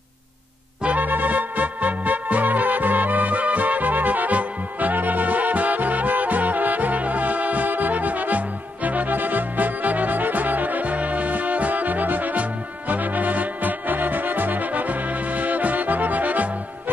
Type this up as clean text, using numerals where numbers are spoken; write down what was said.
(no speech)